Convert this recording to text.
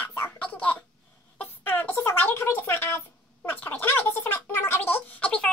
So I can get this, it's just a lighter coverage, it's not as much coverage. And I like this just for my normal everyday. I prefer